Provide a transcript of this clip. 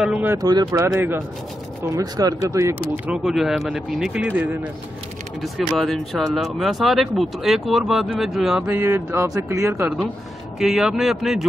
लूँगा, थोड़ी देर पड़ा रहेगा तो मिक्स करके तो ये कबूतरों को जो है मैंने पीने के लिए दे देना है। जिसके बाद इंशाल्लाह मैं सारे कबूतर, एक और बात भी मैं जो यहाँ पे ये आपसे क्लियर कर दूँ कि ये आपने अपने जो।